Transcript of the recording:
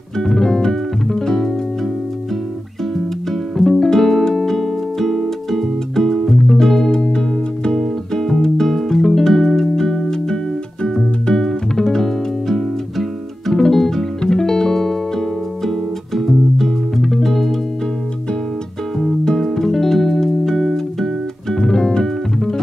(no speech)